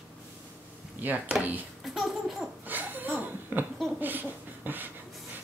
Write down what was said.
Yucky.